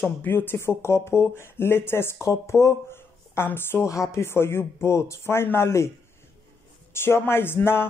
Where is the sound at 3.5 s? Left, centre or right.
Left.